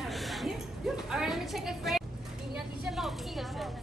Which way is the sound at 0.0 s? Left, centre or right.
Centre.